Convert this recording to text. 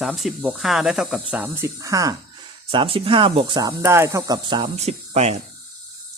30บวก5ได้เท่ากับ 35 35บวก3ได้เท่ากับ 38